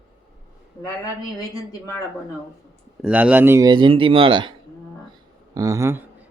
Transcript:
લાલાની વૈજયંતી માળા બનાવું છું. લાલાની વૈજયંતી માળા. હા. હા.